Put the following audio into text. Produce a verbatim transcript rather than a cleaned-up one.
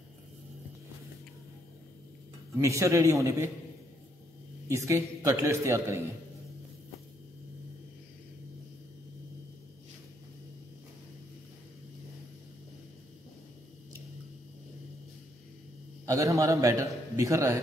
Mixture ready होने पे इसके कटलेट्स तैयार करेंगे। अगर हमारा बैटर बिखर रहा है।